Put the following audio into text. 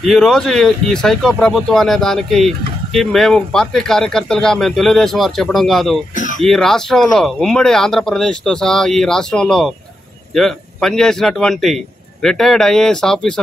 ఈరోజు ఈ సైకో ప్రభుత్వం అనే దానికి మేము పార్టీ కార్యకర్తలుగా మేము తెలుగుదేశం వారు చెప్పడం కాదు, ఈ రాష్ట్రంలో ఉమ్మడి ఆంధ్రప్రదేశ్తో సహా ఈ రాష్ట్రంలో పనిచేసినటువంటి retired IAS officer.